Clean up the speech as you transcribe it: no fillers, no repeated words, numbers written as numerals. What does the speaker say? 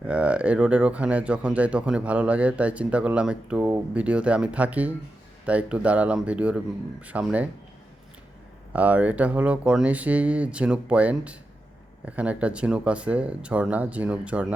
এই রোডের ওখানে যখন যাই তখনই ভালো লাগে, তাই চিন্তা করলাম একটু ভিডিওতে আমি থাকি, তাই একটু দাঁড়ালাম ভিডিওর সামনে। আর এটা হলো কর্নিশি ঝিনুক পয়েন্ট। এখানে একটা ঝিনুক আছে, ঝর্ণা, ঝিনুক ঝর্ণা।